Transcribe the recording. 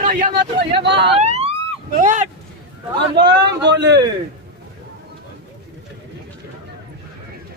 ये मत, ये मत। बम बोले।